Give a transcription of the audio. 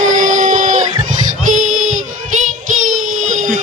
Pinky.